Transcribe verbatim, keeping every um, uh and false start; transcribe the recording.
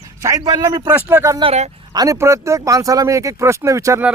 शाहिदभाईंना मी प्रश्न करणार आहे आणि प्रत्येक माणसाला मी एक एक प्रश्न विचारणार.